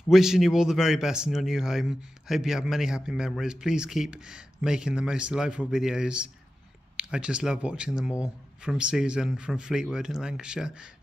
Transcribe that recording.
Wishing you all the very best in your new home. Hope you have many happy memories. Please keep making the most delightful videos. I just love watching them all. From Susan from Fleetwood in Lancashire.